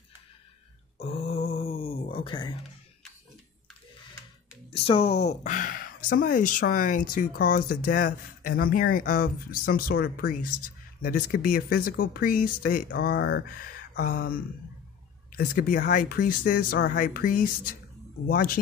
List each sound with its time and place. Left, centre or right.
0.9 s groan: left
4.7 s speech: left
15.3 s speech: left